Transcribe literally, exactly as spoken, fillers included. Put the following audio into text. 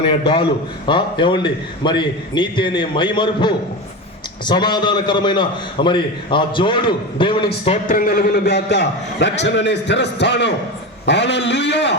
అనే డాలు, ఆ, ఏమండి, మరి నీతి అనే మైమరుపు, సమాధానకరమైన మరి ఆ జోడు. దేవునికి స్తోత్రం కలుగును గాక. రక్షణ అనే స్థిరస్థానం. హల్లెలూయా.